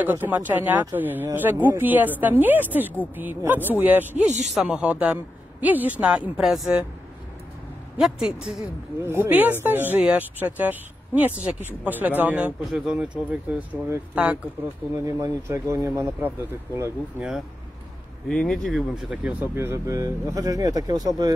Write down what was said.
Tłumaczenia, nie? Że głupi jestem. Nie jesteś głupi. Pracujesz, jeździsz samochodem, jeździsz na imprezy. Jak ty głupi jesteś? Żyjesz, nie? Żyjesz przecież. Nie jesteś jakiś upośledzony. Dla mnie upośledzony człowiek to jest człowiek, który po prostu no, nie ma niczego, nie ma naprawdę tych kolegów, nie? I nie dziwiłbym się takiej osobie, żeby... No chociaż nie, takie osoby.